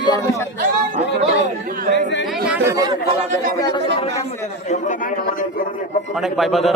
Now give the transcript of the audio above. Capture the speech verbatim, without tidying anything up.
অনেক ভাই।